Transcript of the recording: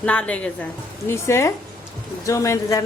না লেগে যায়, নিচে জমে যেন।